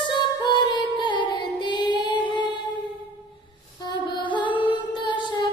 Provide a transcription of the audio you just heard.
सफर करते हैं, अब हम तो।